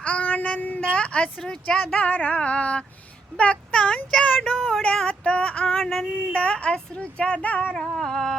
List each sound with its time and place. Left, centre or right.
0.0 s child singing: left
0.8 s a woman's voice: left
4.4 s child singing: centre
4.8 s speech: left
5.8 s child singing: centre
6.3 s speech: left
7.8 s cat: centre